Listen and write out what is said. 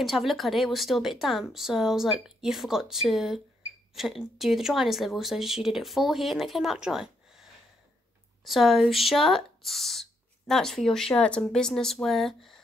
To have a look at it, it was still a bit damp, so I was like, you forgot to do the dryness level, so she did it full heat and it came out dry. So shirts, that's for your shirts and business wear.